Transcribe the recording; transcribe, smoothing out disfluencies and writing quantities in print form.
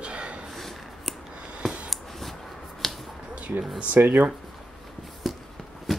Aquí viene el sello.